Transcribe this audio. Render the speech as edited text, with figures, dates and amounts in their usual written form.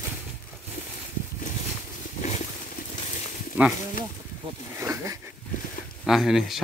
Nah, ini.